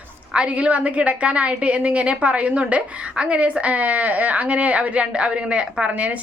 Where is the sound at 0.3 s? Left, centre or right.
Right.